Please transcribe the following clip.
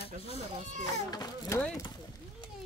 Really?